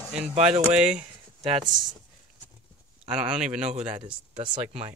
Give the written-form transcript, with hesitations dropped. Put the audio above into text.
And by the way, that's, I don't even know who that is. That's like my